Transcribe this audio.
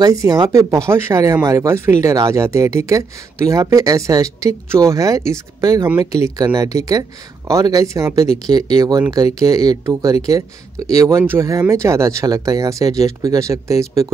Guys यहाँ पे बहुत सारे हमारे पास फिल्टर आ जाते हैं, ठीक है। तो यहाँ पे एसेस्टिक जो है इस पर हमें क्लिक करना है, ठीक है। और गाइस यहाँ पे देखिए A1 करके A2 करके, तो A1 जो है हमें ज़्यादा अच्छा लगता है। यहाँ से एडजस्ट भी कर सकते हैं, इस पर।